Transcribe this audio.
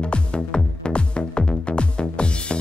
(no speech)